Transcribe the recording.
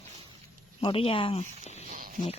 หมดหรือยัง นี่